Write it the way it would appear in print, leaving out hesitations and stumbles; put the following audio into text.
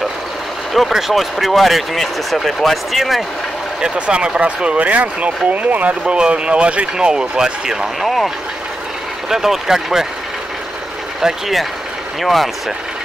Его пришлось приваривать вместе с этой пластиной. Это самый простой вариант, но по уму надо было наложить новую пластину. Но вот это вот как бы такие нюансы.